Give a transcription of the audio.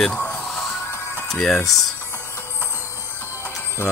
Yes.